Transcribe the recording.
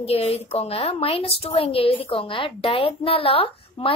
இங்கே எழுதிக்கோங்க, -2 இங்கே எழுதிக்கோங்க. டயக்னலாக.